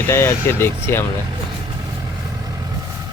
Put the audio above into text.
এটাই আজকে দেখছি আমরা।